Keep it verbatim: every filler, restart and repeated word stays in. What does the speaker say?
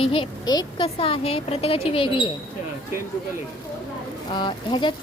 हे एक कसं आहे? प्रत्येकाची वेगळी आहे. टेन रुपये. अ, ह्याच्यात.